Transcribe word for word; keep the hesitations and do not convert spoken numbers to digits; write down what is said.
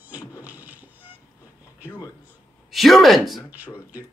Humans. Humans! Natural gift.